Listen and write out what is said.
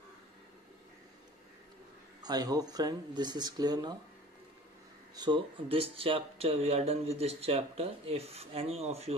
I hope friend this is clear now. So this chapter, we are done with this chapter. If any of you